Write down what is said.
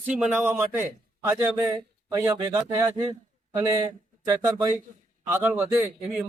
ખુશી મનાવવા માટે આજે અમે અહીંયા ભેગા થયા છે અને ચૈતરભાઈ આગળ વધે એવી.